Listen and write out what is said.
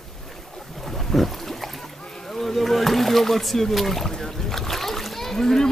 Давай, давай, гребем отседова.